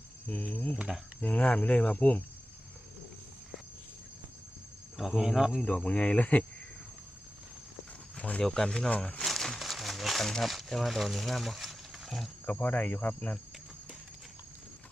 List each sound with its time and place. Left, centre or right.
0.3 s cricket: left
0.9 s speech: centre
1.2 s speech: left
4.9 s speech: centre
5.6 s speech: left
8.1 s a sound: left
8.4 s speech: centre
8.9 s speech: left
9.1 s crumpling: centre
9.6 s speech: centre
12.5 s speech: left